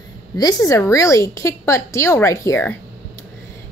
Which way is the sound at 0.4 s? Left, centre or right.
Centre.